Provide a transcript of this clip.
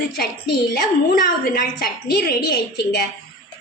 சட்னியில் மூணாவது நாள் சட்னி ரெடி ஆயிடுச்சுங்க.